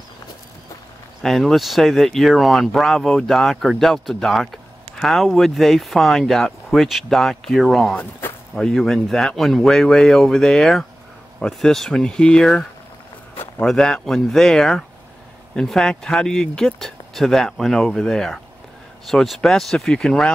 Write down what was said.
And let's say that you're on Bravo dock or Delta dock. How would they find out which dock you're on? Are you in that one way, way over there? Or this one here? Or that one there? In fact, how do you get to that one over there? So it's best if you can round